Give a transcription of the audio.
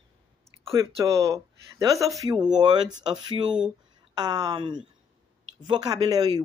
Crypto. There was a few words, a few vocabulary.